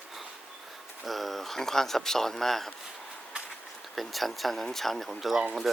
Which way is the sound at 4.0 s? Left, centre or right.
Centre.